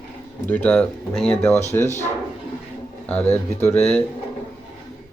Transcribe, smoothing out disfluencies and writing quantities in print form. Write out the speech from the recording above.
দুইটা ভেঙে দেওয়া শেষ। আর এর ভিতরে।